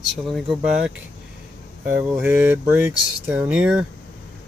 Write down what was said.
So let me go back. I will hit brakes down here.